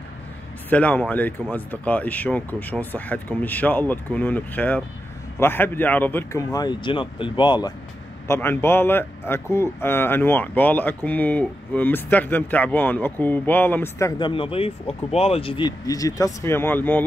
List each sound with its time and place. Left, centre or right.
0.7 s speech: centre